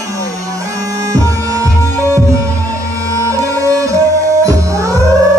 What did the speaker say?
(no speech)